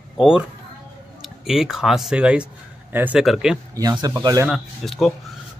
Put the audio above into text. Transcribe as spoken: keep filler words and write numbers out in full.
और एक हाथ से गाइस ऐसे करके यहाँ से पकड़ लेना इसको।